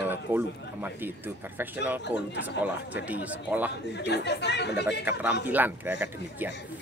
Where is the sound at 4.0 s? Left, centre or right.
Left.